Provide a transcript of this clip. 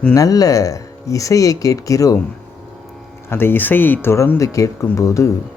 நல்ல இசையை கேட்கிறோம். அந்த இசையை தொடர்ந்து கேட்கும்போது.